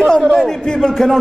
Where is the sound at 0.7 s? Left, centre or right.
Centre.